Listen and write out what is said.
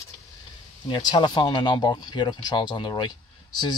And your telephone and onboard computer controls on the right. So